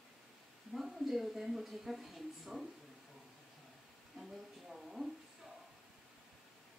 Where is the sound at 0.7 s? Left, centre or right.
Centre.